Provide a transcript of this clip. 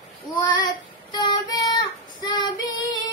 واتبع سبيل.